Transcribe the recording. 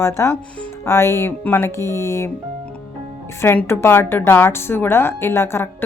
తర్వాత మనకి front part dots కూడా ఇలా కరెక్ట్.